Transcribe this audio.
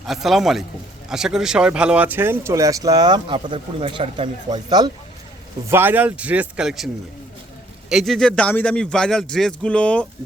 আসসালামু আলাইকুম, আশা করি সবাই ভালো আছেন। চলে আসলাম আপনাদের পূর্ণিমার শাড়িতে, আমি ফয়সাল, viral dress collection নিয়ে। এই যে যে দামি দামি ভাইরাল ড্রেসগুলো।